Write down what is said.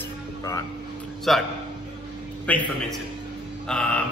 Right. So, beef fermented.